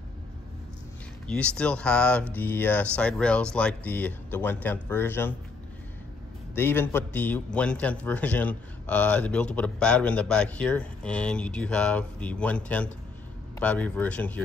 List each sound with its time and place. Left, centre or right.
1.2 s a man's voice: centre
6.5 s a man's voice: centre